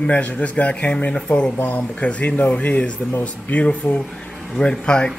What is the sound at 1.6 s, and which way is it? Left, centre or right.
Speech, left.